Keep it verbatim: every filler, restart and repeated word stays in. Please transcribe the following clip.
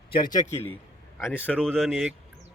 चर्चा केली आणि सर्वजण एक.